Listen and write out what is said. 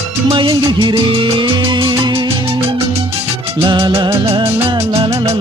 மயங்குகிறேன். லா லா லா லா லா.